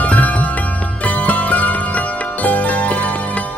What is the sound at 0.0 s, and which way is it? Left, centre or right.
Music, left.